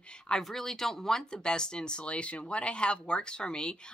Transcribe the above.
I really don't want the best insulation. What I have works for me.